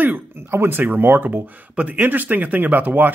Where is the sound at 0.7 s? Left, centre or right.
Right.